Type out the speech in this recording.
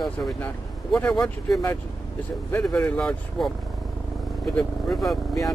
Of it now. What I want you to imagine is a very, very large swamp with a river meandering.